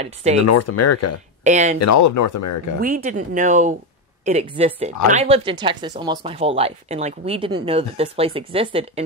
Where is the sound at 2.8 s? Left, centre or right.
Right.